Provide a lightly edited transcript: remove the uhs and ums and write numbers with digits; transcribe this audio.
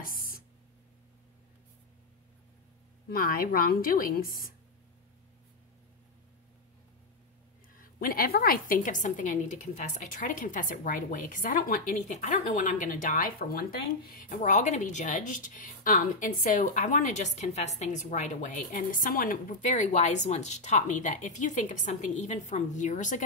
My wrongdoings. Whenever I think of something I need to confess, I try to confess it right away because I don't want anything. I don't know when I'm going to die, for one thing, and we're all going to be judged. And so I want to just confess things right away. And someone very wise once taught me that if you think of something even from years ago,